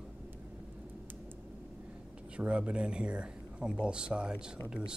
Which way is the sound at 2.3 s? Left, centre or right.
Right.